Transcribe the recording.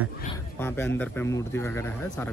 वहाँ पे अंदर पे मूर्ति वगैरह है सारा।